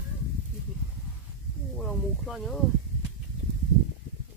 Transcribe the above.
អូឡើងមូខ្លាញ់អើយ។